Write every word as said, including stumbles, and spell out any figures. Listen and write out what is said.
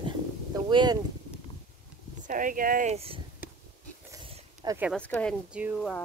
The wind. Sorry, guys. Okay, let's go ahead and do. Uh,